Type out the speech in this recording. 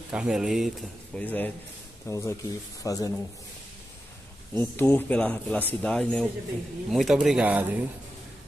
Carmelita, pois é. Estamos aqui fazendo um tour pela cidade, né? Muito obrigado, viu?